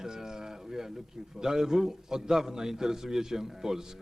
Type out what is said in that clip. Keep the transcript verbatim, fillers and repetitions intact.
Daewoo od dawna interesuje się Polską.